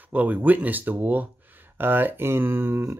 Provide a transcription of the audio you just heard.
Well, we witnessed the war in